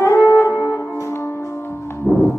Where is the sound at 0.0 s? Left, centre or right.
Left.